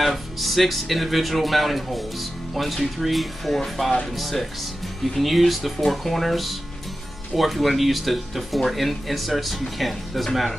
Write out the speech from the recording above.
Have 6 individual mounting holes. 1, 2, 3, 4, 5, and 6. You can use the 4 corners, or if you want to use the 4 inserts, you can. Doesn't matter.